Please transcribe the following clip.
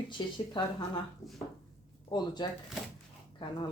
3 çeşit tarhana olacak. Kanal.